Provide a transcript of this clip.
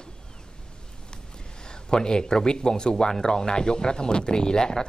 พลเอกประวิตร วงษ์สุวรรณรองนายกรัฐมนตรีและรัฐ